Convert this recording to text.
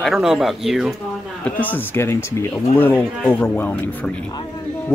I don't know about you, but this is getting to be a little overwhelming for me.